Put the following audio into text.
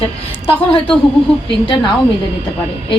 তখন হয়তো হুবহু প্রিন্টটা নাও মিলে নিতে পারে। এই।